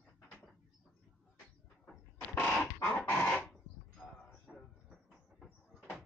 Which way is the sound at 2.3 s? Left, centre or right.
Left.